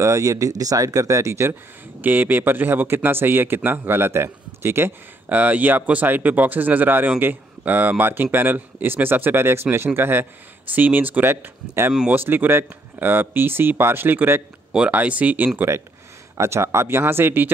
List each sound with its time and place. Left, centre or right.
0.0 s speech: right
2.0 s speech: right
5.3 s speech: right
14.7 s speech: centre